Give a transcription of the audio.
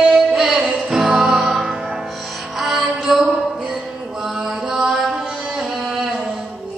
Come and open wide our heavenly.